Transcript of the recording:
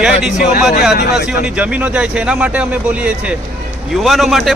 જીઆઈડીસીઓમાં જે આદિવાસીઓની જમીનો જાય છે એના માટે અમે બોલીએ છીએ, યુવાનો માટે.